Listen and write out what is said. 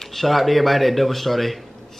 Shout out to everybody that double straw day.